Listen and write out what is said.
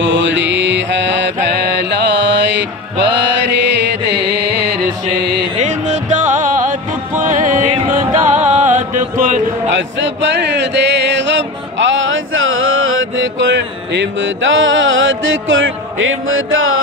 झोली है फैलाई बड़ी देर से। इमदाद कुल, इमदाद कुल, अज़ पर्दे गम आज़ाद कुल, इमदाद कुल, इमदाद।